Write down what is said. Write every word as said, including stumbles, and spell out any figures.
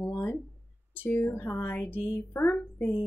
One, two, high D, firm finger.